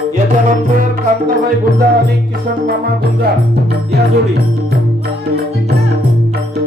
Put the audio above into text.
याच्यानंतर कांताबाई गुंजाळ आणि किसन मामा गुंजाळ या जोडी.